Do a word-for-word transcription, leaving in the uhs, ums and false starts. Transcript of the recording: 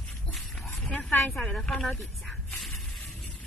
先翻一下，给它放到底下。